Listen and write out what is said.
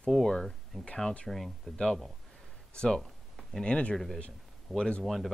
4 and countering the double. So, in integer division, what is 1 divided